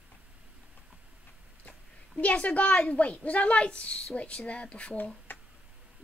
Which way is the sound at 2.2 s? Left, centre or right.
Left.